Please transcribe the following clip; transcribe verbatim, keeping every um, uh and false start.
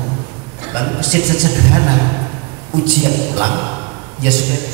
Lalu sederhana, ujian pulang ya sudah.